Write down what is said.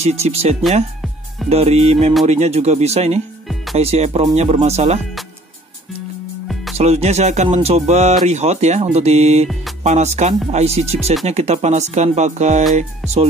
Chipsetnya, dari memorinya juga bisa ini, IC EEPROM-nya bermasalah. Selanjutnya saya akan mencoba rehot ya, untuk dipanaskan IC chipsetnya. Kita panaskan pakai.